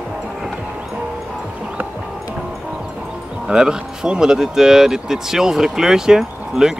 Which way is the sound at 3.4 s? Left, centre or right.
Centre.